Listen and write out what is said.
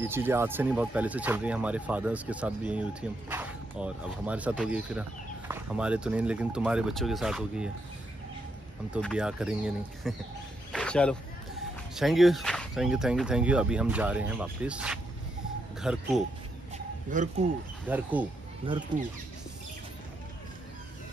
ये चीज़ें आज से नहीं, बहुत पहले से चल रही हैं। हमारे फादर्स के साथ भी यही हुई थी और अब हमारे साथ हो गई, फिर हमारे तो नहीं लेकिन तुम्हारे बच्चों के साथ हो गई है। हम तो ब्याह करेंगे नहीं। चलो thank you thank you thank you thank you. अभी हम जा रहे हैं वापस घर को, घर को, घर को, घर को।